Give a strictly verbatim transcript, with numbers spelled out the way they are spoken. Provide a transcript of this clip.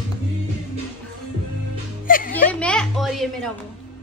ये मैं और ये मेरा वो।